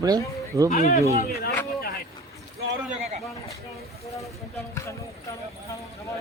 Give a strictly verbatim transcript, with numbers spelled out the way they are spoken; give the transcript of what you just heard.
આપણે રૂબરૂ જોઈએ.